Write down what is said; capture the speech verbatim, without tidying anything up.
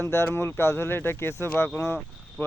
দেওয়ার মূল কাজ হলো এটা কেঁচো বা কোনো।